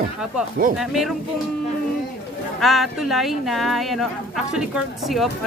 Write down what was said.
Opo. Wow. Meron pong tulay na ano, actually courtesy of